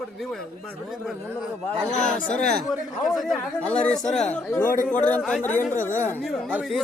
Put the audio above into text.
ಅಲ್ಲ ಸರ್, ಅಲ್ಲ ರೀ ಸರ್, ನೋಡಿ ಕೊಡ್ರಿ ಅಂತಂದ್ರೆ ಏನ್ರಿ ಅದು? ಅಲ್ಲಿ ಫೀಸ್.